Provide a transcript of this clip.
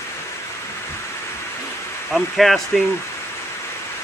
I'm casting.